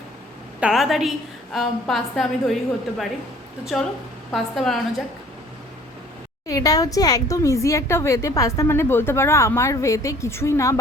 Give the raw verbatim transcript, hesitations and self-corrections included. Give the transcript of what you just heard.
তাড়াতাড়ি পাস্তা আমি তৈরি করতে পারি। তো চলো পাস্তা বানানো যাক। এটা হচ্ছে একদম ইজি একটা ওয়েতে পাস্তা, মানে বলতে পারো আমার ওয়েতে কিছুই না।